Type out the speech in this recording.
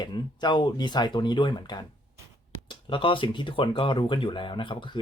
เจ้าดีไซน์ตัวนี้ด้วยเหมือนกัน แล้วก็สิ่งที่ทุกคนก็รู้กันอยู่แล้วนะครับก็คือ